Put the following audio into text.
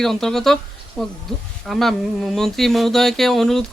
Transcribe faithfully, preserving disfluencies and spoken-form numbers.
অন্তর্গত। আমরা মন্ত্রী মহোদয়কে অনুরোধ।